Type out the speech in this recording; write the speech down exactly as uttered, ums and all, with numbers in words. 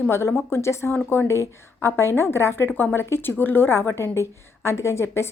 మొదల మొక్క ఉంచేసాం అనుకోండి, ఆ పైన గ్రాఫ్టెడ్ కొమ్మలకి చిగుర్లు రావటండి. అందుకని చెప్పేసి.